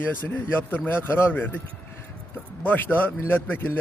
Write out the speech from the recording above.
Yaptırmaya karar verdik. Başta milletvekilleri.